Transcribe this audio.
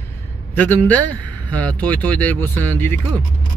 Dedimda, to'y to'yday bo'lsin deydi-ku.